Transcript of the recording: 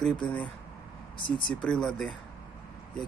Кріплені всі ці прилади.